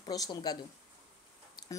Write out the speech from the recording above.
Прошлом году.